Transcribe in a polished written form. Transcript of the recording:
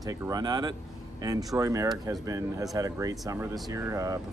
Take a run at it. And Troy Merrick has had a great summer this year.